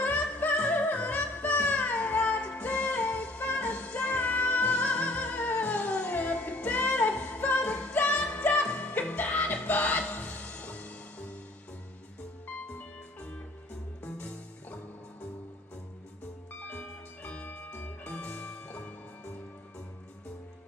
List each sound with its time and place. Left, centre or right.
0.0 s music: left
14.0 s music: left
16.6 s music: left